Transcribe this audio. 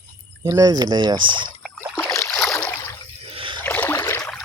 হিলাই জিলাই আছে।